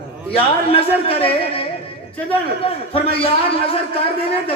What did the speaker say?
یار نظر کرے جدن، فرمایا یار نظر کر دیوے تے۔